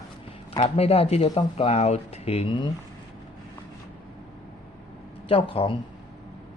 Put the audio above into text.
ขาดไม่ได้ที่จะต้องกล่าวถึง เจ้าของ